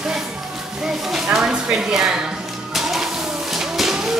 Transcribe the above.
That one's for Deanna.